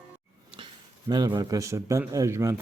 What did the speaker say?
Merhaba arkadaşlar, ben Ercüment.